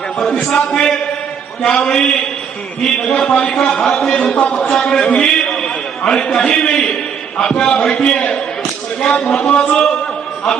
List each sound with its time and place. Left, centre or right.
0.5 s a man's voice: centre